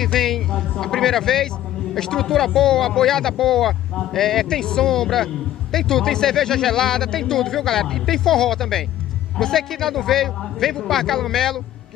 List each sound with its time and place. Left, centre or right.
0.0 s speech: centre